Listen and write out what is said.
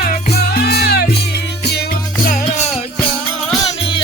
કરી શિવ દર્શન.